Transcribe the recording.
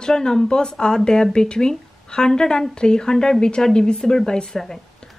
Natural numbers are there between 100 and 300 which are divisible by 7.